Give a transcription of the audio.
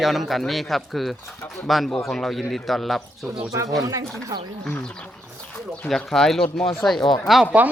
ที่ยวนำกันนี่ครับ คือบ้านโบของเรายินดีต้อนรับสู่ผู้สู่คน นั่งกินเขาอยู่ อยากขายรถมอไซค์ออกอ้าวป้อม